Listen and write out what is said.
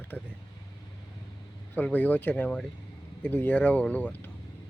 ಬರ್ತದೆ? ಸ್ವಲ್ಪ ಯೋಚನೆ ಮಾಡಿ. ಇದು ಎರವಲು ಅಂತ.